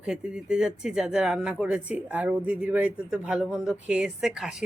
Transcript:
খেতে দিতে যাচ্ছি, যা যা রান্না করেছি। আর ও দিদির বাড়িতে তো ভালো মন্দ খেয়ে এসছে, খাসি।